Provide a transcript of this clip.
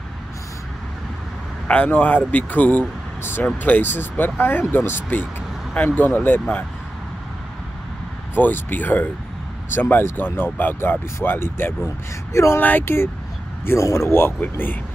I know how to be cool in certain places, but I am going to speak. I'm going to let my voice be heard. Somebody's going to know about God before I leave that room. You don't like it? You don't want to walk with me.